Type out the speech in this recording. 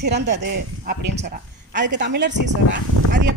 சிறந்தது அப்படின்னு சொல்கிறான். அதுக்கு தமிழரசி சொல்கிறா, அது.